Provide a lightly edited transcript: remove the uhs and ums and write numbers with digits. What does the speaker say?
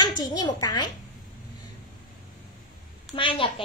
59.000 một cái. Mai nhập cái.